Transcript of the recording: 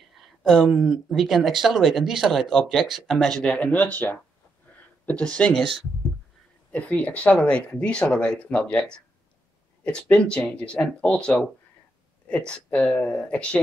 We can accelerate and decelerate objects and measure their inertia. But the thing is, if we accelerate and decelerate an object, its spin changes, and also it